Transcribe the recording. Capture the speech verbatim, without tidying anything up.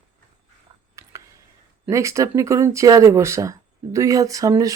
Next আপনি করুন চেয়ারে বসা। দুই হাত সামনে।